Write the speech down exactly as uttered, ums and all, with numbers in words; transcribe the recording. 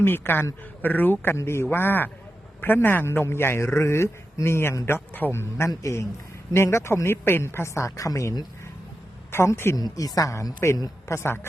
มีการรู้กันดีว่า พระนางนมใหญ่หรือเนียงดอกทมนั่นเอง เนียงดอกทมนี้เป็นภาษาเขมร ท้องถิ่นอีสานเป็นภาษา